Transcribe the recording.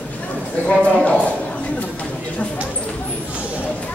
セコンド。